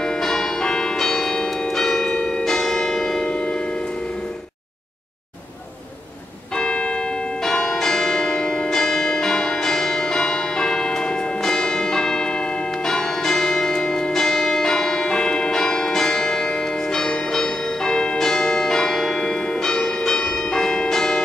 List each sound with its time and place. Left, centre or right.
0.0 s change ringing: centre
2.1 s church bell: left
2.4 s church bell: centre
3.3 s church bell: left
6.5 s church bell: left
7.4 s change ringing: centre